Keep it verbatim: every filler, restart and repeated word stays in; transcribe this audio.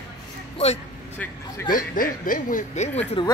Like, Chick, chick they, they, they went, they went to the